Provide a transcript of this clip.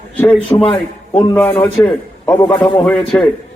সেই সময় উন্নয়ন হয়েছে, অবকাঠামো হয়েছে।